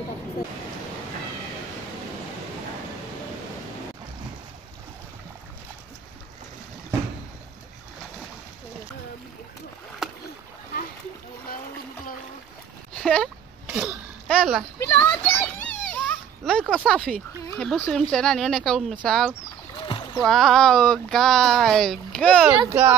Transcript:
Hela. Leo iko safi. Hebu swim tena nione kama umesahau. Wow, guy. Good guy.